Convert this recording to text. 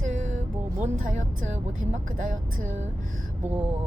뭐 뭔 다이어트, 뭐 덴마크 다이어트, 뭐.